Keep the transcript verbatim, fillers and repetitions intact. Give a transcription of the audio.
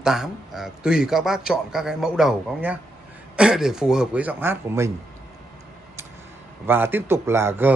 Tám, à, tùy các bác chọn các cái mẫu đầu các bác nhé, để phù hợp với giọng hát của mình. Và tiếp tục là G.